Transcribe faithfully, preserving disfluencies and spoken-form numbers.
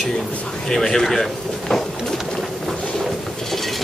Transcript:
Tune. Anyway, here we go.